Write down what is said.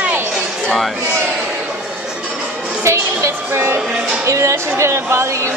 Hi. Say you miss Brooke, even though she's gonna bother you.